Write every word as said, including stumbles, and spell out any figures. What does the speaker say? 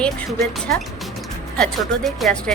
শুভেচ্ছা। আর ছোটদের হেয়ারস্টাইল।